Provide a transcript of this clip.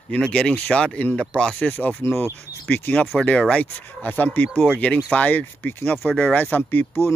you know, getting shot in the process of, you know, speaking up for their rights. Some people are getting fired speaking up for their rights. Some people,